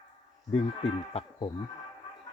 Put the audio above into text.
ดึงปิ่นปักผม